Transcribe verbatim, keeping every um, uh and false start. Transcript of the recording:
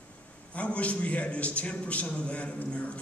I wish we had just ten percent of that in America.